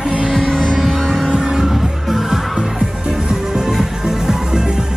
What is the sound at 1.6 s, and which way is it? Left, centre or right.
Music, centre.